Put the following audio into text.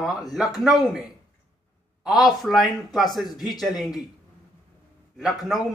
लखनऊ में offline classes भी चलेंगी। लखनऊ।